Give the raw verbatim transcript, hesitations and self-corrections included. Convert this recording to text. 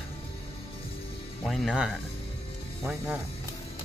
Why not? Why not?